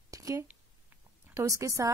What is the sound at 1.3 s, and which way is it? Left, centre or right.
Speech, right.